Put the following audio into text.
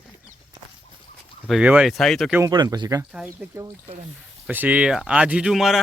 ભાઈ, વ્યવહારિક થાય તો કેવું પડે ને પછી કા? થાય તો કેવું જ પડે ને. પછી આ જીજુ મારા.